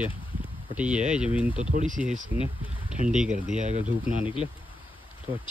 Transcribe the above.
पटी है ज़मीन तो थोड़ी सी है, इसने ठंडी कर दिया है, अगर धूप ना निकले तो अच्छा।